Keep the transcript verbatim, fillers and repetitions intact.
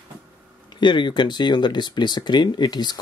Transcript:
Here you can see on the display screen it is